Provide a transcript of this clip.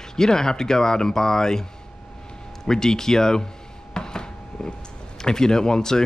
You don't have to go out and buy radicchio if you don't want to.